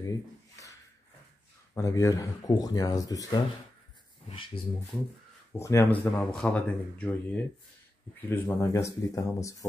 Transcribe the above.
Mana bu yer кухня, aziz do'stlar. Ko'rishingiz mumkin. Кухня mizda mana bu холодильник joyi. Плюс mana gaz plita hammasi.